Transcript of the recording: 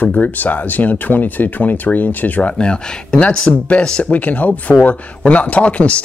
For group size, you know, 22, 23 inches right now. And that's the best that we can hope for. We're not talking